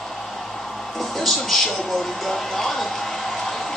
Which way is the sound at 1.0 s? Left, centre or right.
Centre.